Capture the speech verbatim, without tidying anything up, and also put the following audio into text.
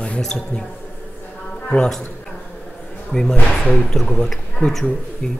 Nesretni vlasnik koji ima svoju trgovačku kuću i